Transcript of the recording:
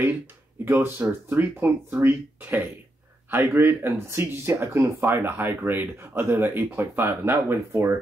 It goes for 3.3K. High grade, and CGC, I couldn't find a high grade other than 8.5, and that went for